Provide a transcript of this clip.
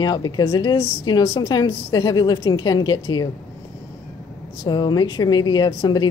Out, because it is, you know, sometimes the heavy lifting can get to you. So make sure maybe you have somebody